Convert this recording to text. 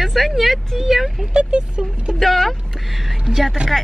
Занятие. Да. Я такая.